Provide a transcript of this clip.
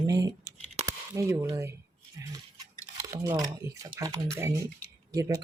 ไม่อยู่เลยนะคะ ต้องรออีกสักพักหนึ่งแต่อันนี้ยึดไว้